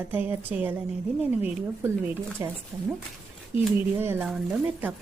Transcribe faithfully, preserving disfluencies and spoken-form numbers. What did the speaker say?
తయారు చేయాలనేది నేను video full video చేస్తాను. ఈ వీడియో ఎలా ఉందో మీరు తప్ప.